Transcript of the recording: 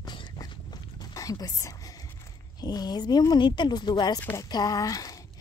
Y pues es bien bonito los lugares por acá.